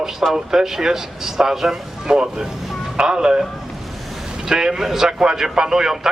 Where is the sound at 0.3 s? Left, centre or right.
Centre.